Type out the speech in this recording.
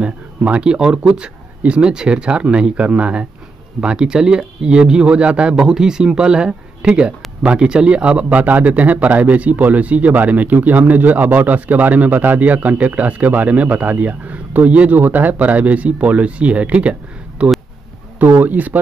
बाकी और कुछ इसमें छेड़छाड़ नहीं करना है। बाकी चलिए ये भी हो जाता है, बहुत ही सिंपल है, ठीक है। बाकी चलिए अब बता देते हैं प्राइवेसी पॉलिसी के बारे में, क्योंकि हमने जो है अबाउट अस के बारे में बता दिया, कंटेक्ट अस के बारे में बता दिया, तो ये जो होता है प्राइवेसी पॉलिसी है, ठीक है। तो इस पर।